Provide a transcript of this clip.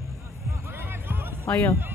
Olha, ó.